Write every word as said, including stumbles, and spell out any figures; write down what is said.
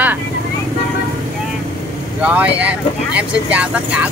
Rồi em em xin chào tất cả.